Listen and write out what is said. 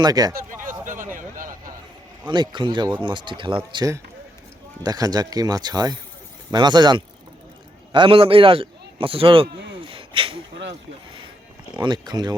না কে? অনেকক্ষণ যাবৎ মাছটি খেলাচ্ছে, দেখা যাক কি মাছ হয়। ভাই মাছে যান, হ্যাঁ এই মাছ ছড়ো। অনেকক্ষণ যাবৎ।